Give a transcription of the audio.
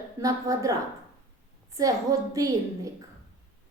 На квадрат. Це годинник.